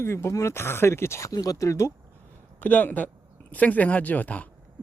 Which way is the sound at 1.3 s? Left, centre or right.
Left.